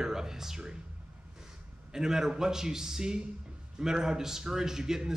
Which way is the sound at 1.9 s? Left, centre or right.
Centre.